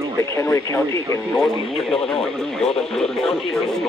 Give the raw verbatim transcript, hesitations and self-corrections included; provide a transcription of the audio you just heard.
McHenry County in northeastern Illinois, northern Cook County in